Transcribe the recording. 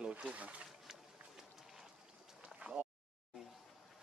លុយទេហ៎?